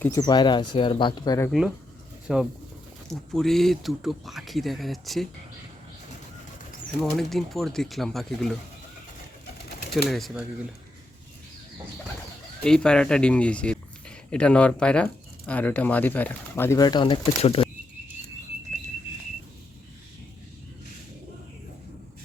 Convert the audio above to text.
কিছু পায়রা আছে, আর বাকি পায়রাগুলো সব উপরে। দুটো পাখি দেখা যাচ্ছে, আমি অনেকদিন পর দেখলাম পাখিগুলো, চলে গেছে পাখিগুলো। এই পায়রাটা ডিম দিয়েছে, এটা নর পায়রা আর ওটা মাদি পায়রা। মাদি পায়রাটা অনেকটা ছোট।